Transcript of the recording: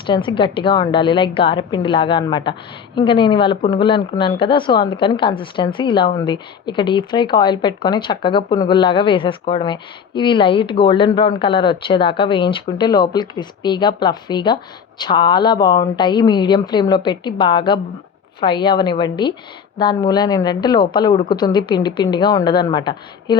Consistency గట్టిగా ఉండాలి, like గారెపిండి లాగా అనమాట. ఇంకా నేను ఇవాళ పునుగులు అనుకున్నాను కదా, సో అందుకని కన్సిస్టెన్సీ ఇలా ఉంది. ఇక డీప్ ఫ్రైకి ఆయిల్ పెట్టుకొని చక్కగా పునుగుల్లాగా వేసేసుకోవడమే. ఇవి light golden brown colour వచ్చేదాకా వేయించుకుంటే లోపల క్రిస్పీగా ప్లఫీగా చాలా బాగుంటాయి. మీడియం ఫ్లేమ్లో పెట్టి బాగా ఫ్రై అవనివ్వండి. దాని మూలాన ఏంటంటే లోపల ఉడుకుతుంది, పిండి పిండిగా ఉండదన్నమాట. ఇలా.